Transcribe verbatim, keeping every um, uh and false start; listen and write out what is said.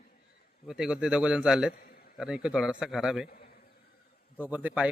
ते ते दोघं जण चाललेत, कारण इकडे थोडा रस्ता खराब आहे. तोपर्यंत ते पायी.